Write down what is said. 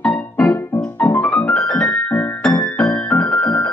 (no speech)